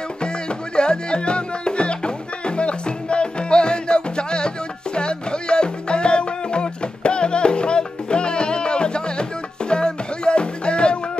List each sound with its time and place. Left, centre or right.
0.2 s music: left